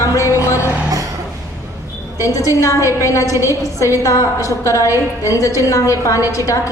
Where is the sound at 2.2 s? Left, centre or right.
Left.